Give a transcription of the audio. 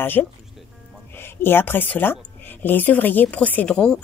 Et après cela, les ouvriers procéderont